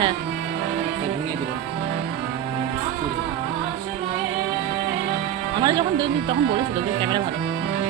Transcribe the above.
হ্যাঁ। ভেঙে দিল। আমার যখন তখন বলেছিল যে ক্যামেরা ভালো।